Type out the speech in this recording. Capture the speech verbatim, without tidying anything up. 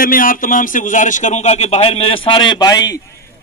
मैं आप तमाम से गुजारिश करूंगा कि बाहर मेरे सारे भाई।